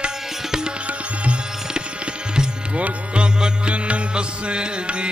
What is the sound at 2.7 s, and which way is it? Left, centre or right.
Music, right.